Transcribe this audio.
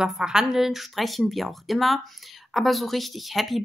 Verhandeln, sprechen, wie auch immer. Aber so richtig happy.